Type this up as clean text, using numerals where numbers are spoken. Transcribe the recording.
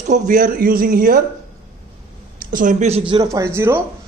Scope we are using here, so MPU6050.